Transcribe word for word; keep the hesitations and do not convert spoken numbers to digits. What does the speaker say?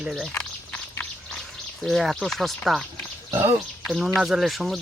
যায়। তো এত সস্তা, তো নোনা জলের সমুদ্র।